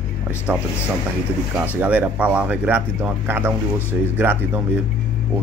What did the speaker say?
A estátua de Santa Rita de Cássia. Galera, a palavra é gratidão a cada um de vocês, gratidão mesmo por